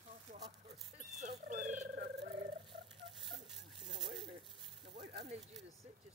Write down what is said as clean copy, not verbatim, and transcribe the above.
It's so funny. Now wait a minute. Now wait, I need you to sit just.